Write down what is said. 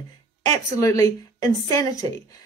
Absolutely insanity.